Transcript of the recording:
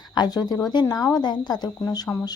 আর যদি রোদে নাও দেন তাতেও কোনো সমস্যা।